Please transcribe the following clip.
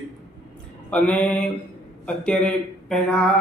અને અત્યારે પહેલાં.